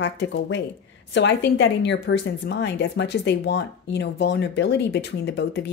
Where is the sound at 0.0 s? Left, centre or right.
Left.